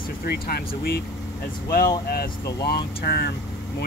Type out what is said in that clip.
Or 3 times a week, as well as the long-term.